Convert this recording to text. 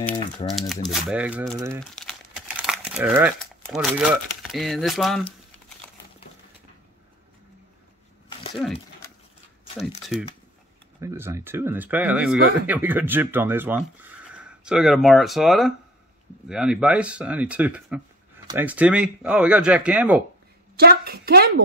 And Corona's into the bags over there. All right, what do we got in this one? It's only two. I think there's only two in this pack. I think we got gypped on this one. So we got a Moritz Seider, the only base, only two. Thanks, Timmy. Oh, we got Jack Campbell. Jack Campbell.